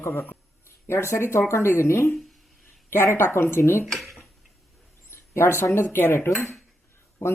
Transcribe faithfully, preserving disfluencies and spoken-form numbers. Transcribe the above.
ಹಾಕೋಬೇಕು. ಎರಡು ಸರಿ ತೊಳ್ಕೊಂಡಿದ್ದೀನಿ. ಕ್ಯಾರೆಟ್ ಹಾಕ್ಕೊತೀನಿ, ಎರಡು ಸಣ್ಣದ ಕ್ಯಾರೆಟು. ಒಂದು.